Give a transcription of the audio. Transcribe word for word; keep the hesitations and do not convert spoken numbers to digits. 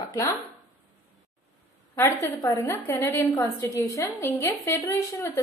பார்க்கலாம். அடுத்தது பாருங்க, கெனடியன் கான்ஸ்டிடியூஷன். இங்கே ஃபெடரேஷன் வித்.